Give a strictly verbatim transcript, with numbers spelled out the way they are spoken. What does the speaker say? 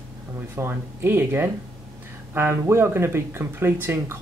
And we find E again, and we are going to be completing.